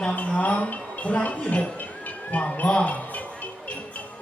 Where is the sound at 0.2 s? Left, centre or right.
Left.